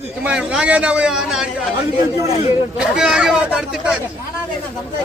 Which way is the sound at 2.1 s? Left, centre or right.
Right.